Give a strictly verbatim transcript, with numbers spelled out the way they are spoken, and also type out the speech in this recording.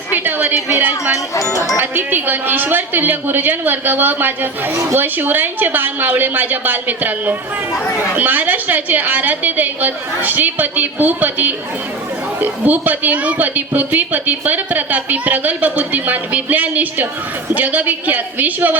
व्यासपीठावरील विराजमान अतिथीगण, ईश्वरतुल्य गुरुजन वर्ग व माझ्या व शिवरायांचे बाळ मावळे, माझ्या बालमित्रांनो, महाराष्ट्राचे आराध्य दैवत श्रीपती, भूपती भूपती नृपती, पृथ्वीपती, परप्रतापी, प्रगल्भ बुद्धिमान, विज्ञाननिष्ठ, जगविख्यात विश्व.